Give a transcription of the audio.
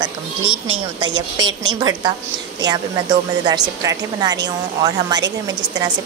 Complete नहीं होता या पेट नहीं भरता। तो यहाँ पे मैं दो मज़ेदार से पराठे बना रही हूँ और हमारे घर में जिस तरह से।